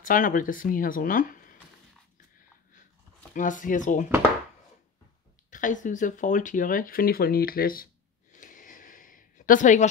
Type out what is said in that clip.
Zahlen, aber das sind hier so, ne? Das ist hier so drei süße Faultiere. Ich finde die voll niedlich. Das werde ich wahrscheinlich.